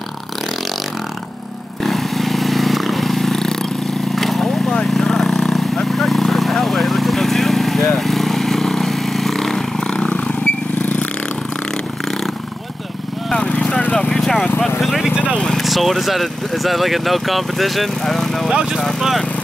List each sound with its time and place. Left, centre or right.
1.8 s vehicle: centre; by 11.1 s left
13.3 s vehicle: centre
14.8 s vehicle: centre
15.6 s speech: centre
18.5 s speech: centre
18.9 s speech: centre